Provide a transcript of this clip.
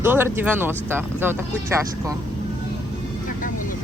Долар 90 за отаку чашку.